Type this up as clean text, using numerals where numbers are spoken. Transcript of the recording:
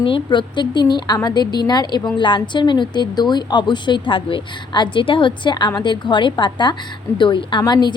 প্রত্যেক দিনই আমাদের ডিনার এবং লাঞ্চের মেনুতে দই অবশ্যই থাকবে, আর যেটা হচ্ছে আমাদের ঘরে পাতা দই। আমার নিজের।